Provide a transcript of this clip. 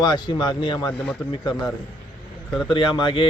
अशी मागणी या माध्यमातून मी करणार आहे. खरं तर यामागे.